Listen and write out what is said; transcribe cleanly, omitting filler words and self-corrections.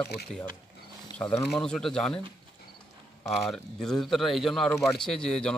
করতেই হবে। সাধারণ মানুষ এটা জানেন। আর বিরোধিতাটা এই জন্য আরও বাড়ছে যে।